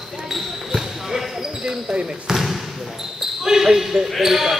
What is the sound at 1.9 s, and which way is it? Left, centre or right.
Speech, right.